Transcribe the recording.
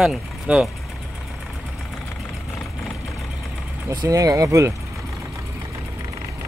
Tuh. Mesinnya nggak ngebul.